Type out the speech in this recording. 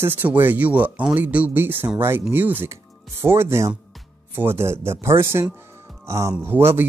This is to where you will only do beats and write music for them, for the person, whoever.